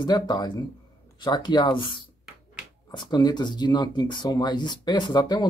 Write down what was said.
Detalhes, né? Já que as canetas de nanquim que são mais espessas, até uma